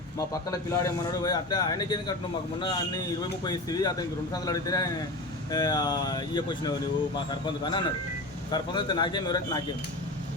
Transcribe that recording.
మా పక్కన పిల్లాడు ఏమన్నాడు, "పోయి అట్లా ఆయనకి ఎందుకు అంటున్నావు, మాకు మొన్న అన్ని 20-30 ఇస్తుంది, అతనికి 2 సందులు అడిగితేనే ఇయ్యకొచ్చినావు నువ్వు మా సర్పంచ్ కానీ అన్నాడు. సర్పంచ్ అయితే నాకేం, ఎవరైతే నాకేం.